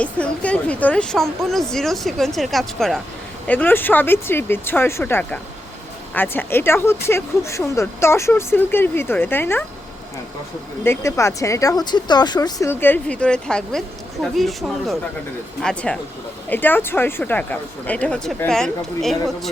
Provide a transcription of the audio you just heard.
সিল্কের ভিতরে সম্পূর্ণ জিরো সিকোয়েন্সের কাজ করা। এগুলো সবই থ্রি পিস, 600 টাকা। আচ্ছা, এটা হচ্ছে খুব সুন্দর তসর সিল্কের ভিতরে, তাই না? হ্যাঁ, তসর। দেখতে পাচ্ছেন, এটা হচ্ছে তসর সিল্কের ভিতরে থাকবে, খুবই সুন্দর। আচ্ছা, এটাও 600 টাকা। এটা হচ্ছে প্যান্ট, এই হচ্ছে।